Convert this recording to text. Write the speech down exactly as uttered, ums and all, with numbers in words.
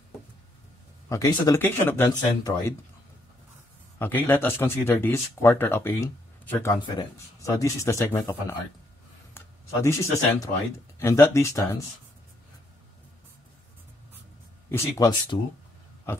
Okay, so the location of the centroid, okay, let us consider this quarter of a circumference. So this is the segment of an arc. So this is the centroid, and that distance is equals to, okay,